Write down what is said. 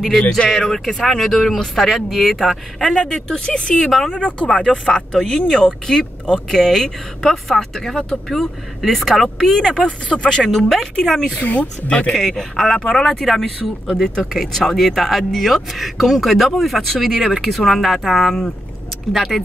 Di leggero, perché sai, noi dovremmo stare a dieta. E lei ha detto sì, ma non vi preoccupate, ho fatto gli gnocchi, ok, poi ho fatto, che ha fatto più le scaloppine, poi sto facendo un bel tiramisù, ok, alla parola tiramisù ho detto ok, ciao dieta, addio. Comunque dopo vi faccio vedere, perché sono andata da